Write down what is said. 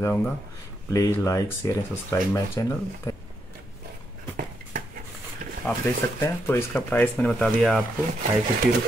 जाऊँगा। Please like, share and subscribe my channel. आप देख सकते हैं, तो इसका प्राइस मैंने बता दिया आपको 550।